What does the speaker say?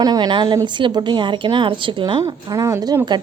பண்ண வேணாம், இல்லை மிக்சியில் போட்டு நீங்கள் அரைக்கணும் அரைச்சிக்கலாம். ஆனால் வந்துட்டு நம்ம கட்